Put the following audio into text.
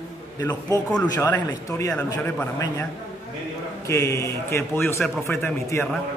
De los pocos luchadores en la historia de la lucha libre panameña que he podido ser profeta en mi tierra.